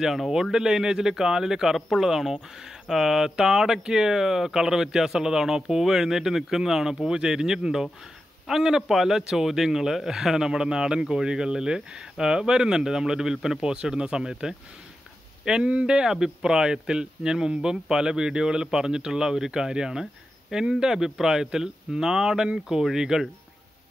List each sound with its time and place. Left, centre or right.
0.3 s a man's voice: centre